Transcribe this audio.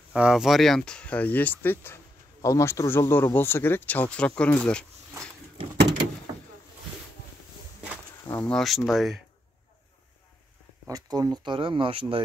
Вариант есть дейт. Алмаштыруу жолдору болсо керек, чалып сурап көрүңүздөр. Мына ушундай арткы орундуктары, мына ушундай.